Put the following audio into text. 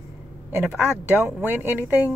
And if I don't win anything,